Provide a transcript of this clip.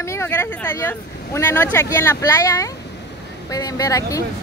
Amigos, gracias a Dios. Una noche aquí en la playa, ¿eh? Pueden ver aquí.